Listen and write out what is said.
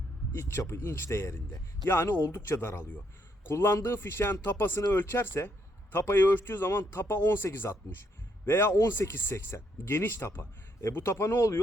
İç çapı inç değerinde. Yani oldukça daralıyor. Kullandığı fişeğin tapasını ölçerse, tapayı ölçtüğü zaman tapa 18.60 veya 18.80 geniş tapa. Bu tapa ne oluyor?